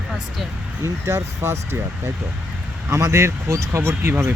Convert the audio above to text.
First year. Inter first year, তাই তো? আমাদের খোঁজ খবর কিভাবে?